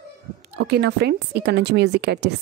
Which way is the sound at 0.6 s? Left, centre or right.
Right.